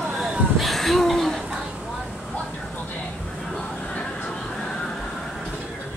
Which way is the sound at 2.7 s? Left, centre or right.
Left.